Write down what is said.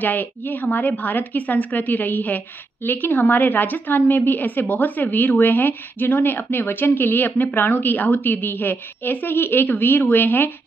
जाए। ये हमारे भारत की संस्कृति रही है। लेकिन हमारे राजस्थान में भी ऐसे बहुत से वीर हुए हैं जिन्होंने अपने वचन के लिए अपने प्राणों की आहुति दी है। ऐसे ही एक वीर हुए हैं।